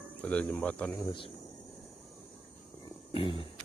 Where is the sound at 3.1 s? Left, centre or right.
Left.